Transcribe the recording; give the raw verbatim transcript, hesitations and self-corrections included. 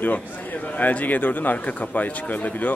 L G G dördün arka kapağı çıkarılabiliyor.